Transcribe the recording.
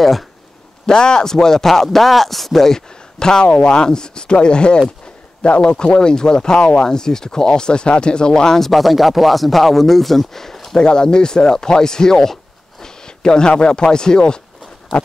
That's where that's the power lines straight ahead. That little clearing's where the power lines used to cross, those high tension lines, but I think Appalachian Power removed them. They got a new setup, Price Hill. Going halfway up Price Hill. I